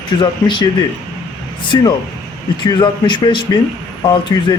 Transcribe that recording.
367, Sinop 265.650.